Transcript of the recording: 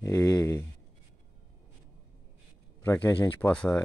E para que a gente possa